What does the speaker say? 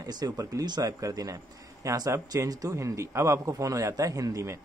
इसे ऊपर के लिए स्वाइप कर देना है। यहाँ से आप चेंज टू हिंदी, अब आपको फ़ोन हो जाता है हिंदी में।